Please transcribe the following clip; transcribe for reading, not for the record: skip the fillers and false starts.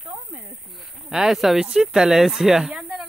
Me decía. Ah, esa bichita le decía.